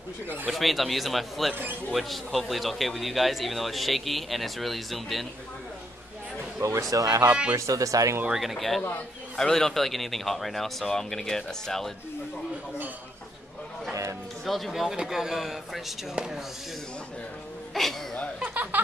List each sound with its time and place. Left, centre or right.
0.5 s speech: centre
6.6 s speech: right
7.2 s speech: centre
7.5 s speech: right
8.3 s speech: centre
14.4 s speech: centre
17.8 s speech: centre
18.4 s a sound: right